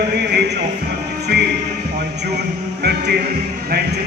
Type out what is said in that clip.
Age of 53 on June 13, 19.